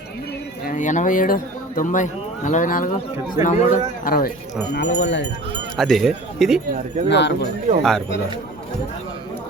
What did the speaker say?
8790440360. నాలుగు వల్ల. అదే ఇది? ఆరు బళ్ళు. ఆరు బళ్ళు.